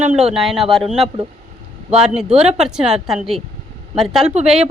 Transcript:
నాయన వారు ఉన్నప్పుడు వారిని దూరపరిచినారు తండ్రి. మరి తలుపు వేయ.